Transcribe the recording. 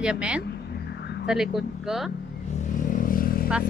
Parliament sa likod ko. Pasok.